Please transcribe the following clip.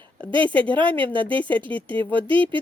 10 грамів на 10 літрів води.